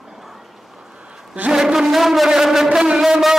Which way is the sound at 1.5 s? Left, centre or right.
Centre.